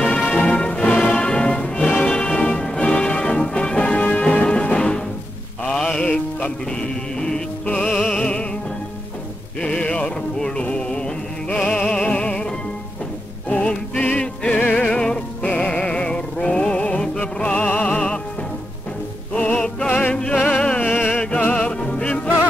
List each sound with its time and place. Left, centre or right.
0.0 s music: centre
9.6 s music: left
14.9 s music: centre
19.3 s music: left